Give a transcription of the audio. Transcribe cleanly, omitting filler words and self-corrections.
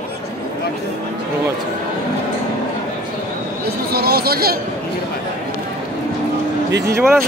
Urg'ochi. Nechinchi bolasi?